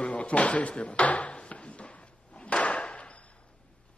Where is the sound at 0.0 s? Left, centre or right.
Left.